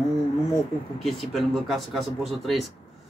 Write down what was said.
Nu mă ocup cu chestii pe lângă casă ca să pot să trăiesc.